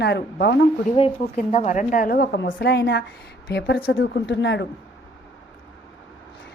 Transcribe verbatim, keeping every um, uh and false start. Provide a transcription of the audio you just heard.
భవనం కుడివైపు కింద వరండాలో ఒక ముసలాయన పేపరు చదువుకుంటున్నాడు.